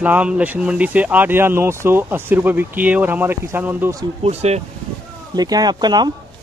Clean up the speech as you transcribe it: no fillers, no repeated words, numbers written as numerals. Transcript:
रतलाम लहसुन मंडी से 8,980 रुपये बिकी है। और हमारे किसान बंधु शिवपुर से लेके आए, आपका नाम?